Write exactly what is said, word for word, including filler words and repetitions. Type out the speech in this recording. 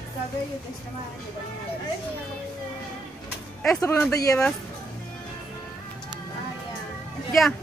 Cabello de este tamaño. Esto, ¿por qué no te llevas? Ah, ya. Ya.